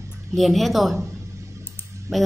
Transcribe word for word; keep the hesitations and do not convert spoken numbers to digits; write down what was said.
Liền hết rồi. Bây giờ.